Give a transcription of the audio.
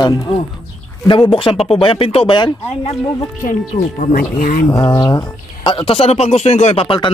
Oh. Nabubuksan pa po ba yan? Pinto ba yan? Ay, nabubuksan ko pa man yan. Tapos ano pang gusto nyo gawin? Papalitan.